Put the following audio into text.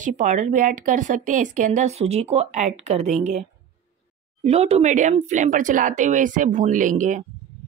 Powder भी add कर सकते हैं। इसके अंदर सूजी को ऐड कर देंगे। लो to medium flame पर चलाते हुए इसे भून लेंगे।